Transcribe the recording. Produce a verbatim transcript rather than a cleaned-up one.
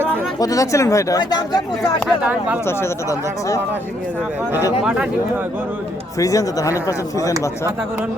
কত যাচ্ছিলেন ভাই এটা? পঁচাশি হাজার টাকা দাম যাচ্ছে। এটা ফ্রিজিয়ান জাতের, হান্ড্রেড পার্সেন্ট ফ্রিজিয়ান বাচ্চা।